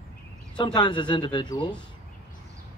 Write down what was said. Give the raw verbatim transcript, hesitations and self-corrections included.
Sometimes as individuals.